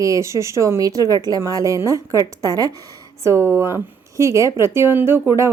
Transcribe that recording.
ಎಷ್ಟೆಷ್ಟೋ ಮೀಟ್ರ್ಗಟ್ಟಲೆ ಮಾಲೆಯನ್ನು ಕಟ್ತಾರೆ. ಸೊ ಹೀಗೆ ಪ್ರತಿಯೊಂದು ಕೂಡ.